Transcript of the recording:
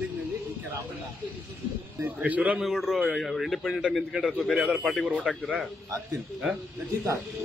DK. Ramanna. ಶಿವರಾಮೇಗೌಡರು independent ಆಗಿ ನಿಂತ್ಕೊಂಡ್ರೆ ಅಥವಾ ಬೇರೆ ಯಾವ್ದಾದ್ರು ಪಾರ್ಟಿಗೆ ಓಟ್ ಹಾಕ್ತೀರಾ? ಹಾಕ್ತೀನಿ, ಖಂಡಿತ.